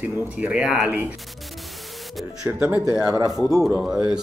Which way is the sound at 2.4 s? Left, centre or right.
Centre.